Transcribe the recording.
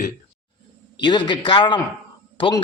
இதற்கு காரணம் பொங்கல்.